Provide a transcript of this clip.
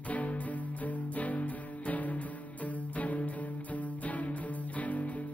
(no speech)